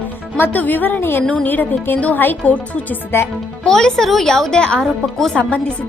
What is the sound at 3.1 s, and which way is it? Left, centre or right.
Speech, left.